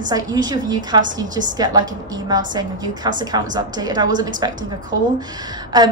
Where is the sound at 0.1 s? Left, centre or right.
Centre.